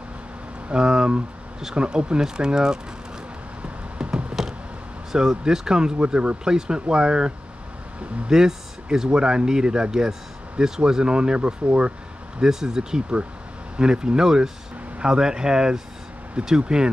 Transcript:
Just gonna open this thing up. So this comes with a replacement wire. This is what I needed, I guess. This wasn't on there before. This is the keeper. And if you notice how that has the two pins.